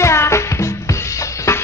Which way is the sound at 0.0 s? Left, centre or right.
Left.